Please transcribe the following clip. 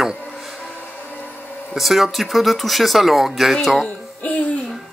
Essayons un petit peu de toucher sa langue, Gaëtan. Oui.